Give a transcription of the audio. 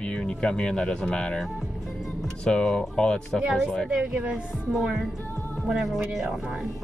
And you come here and that doesn't matter. So all that stuff was like... Yeah, they said they would give us more whenever we did it online.